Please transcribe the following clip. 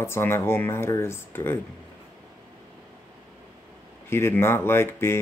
On that whole matter is good. He did not like being